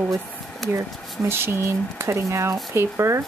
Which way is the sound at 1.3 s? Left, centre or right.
Right.